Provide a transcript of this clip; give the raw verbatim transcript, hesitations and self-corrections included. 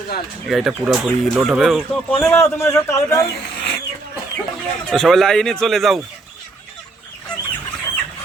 এই গাড়িটা পুরোপুরি লোড হবে। তো সবাই লাইনে চলে যাও।